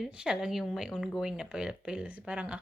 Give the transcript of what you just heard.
Siya lang yung may ongoing na pills. Parang